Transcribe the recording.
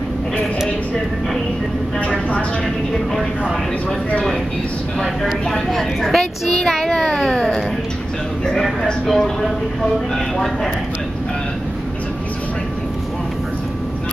Gate A17, this is now your final intermediate boarding call. Please Airways. Flight 3110. 飞机来了。 Your aircraft door will be closing in 1 minute. But he's a friendly, warm person.